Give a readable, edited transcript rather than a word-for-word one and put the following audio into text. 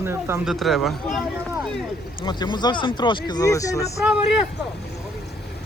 Не там, де треба. От йому зовсім трошки залишилось. Направо резко!